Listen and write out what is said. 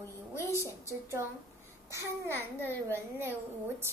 于危险之中。贪婪的人类无。